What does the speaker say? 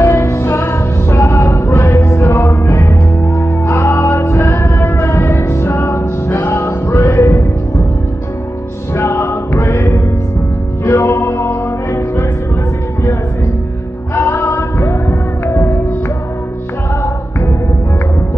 Shall praise your name. Our generation shall praise your name. It's very simple. Let's sing it together. Sing. Our generation shall.